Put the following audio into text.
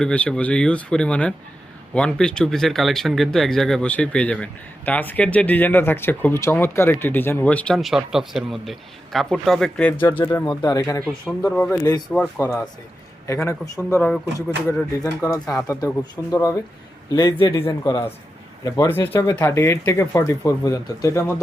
পরিবেশে বসে হিউজ পরিমাণের one piece, two পিসের কালেকশন কিন্তু এক জায়গায় বসেই পেয়ে যাবেন। তা আজকের যে ডিজাইনটা থাকছে, খুবই চমৎকার একটি design, western short টপসের মধ্যে। কাপড়টা হবে ক্রেপ জর্জেটের মধ্যে, আর এখানে খুব সুন্দরভাবে লেস ওয়ার্ক করা আছে। এখানে খুব সুন্দরভাবে কুচি কুচি করে ডিজাইন করা আছে। হাতাতেও খুব সুন্দরভাবে লেস দিয়ে ডিজাইন করা আছে। এটা বডি সাইজটা হবে 38 থেকে 44 পর্যন্ত। তো এটার মধ্যে।